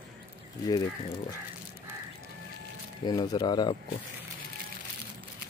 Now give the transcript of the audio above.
ये देखें व्यूअर, ये नज़र आ रहा है आपको।